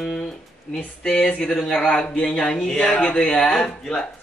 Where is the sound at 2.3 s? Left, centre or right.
Centre.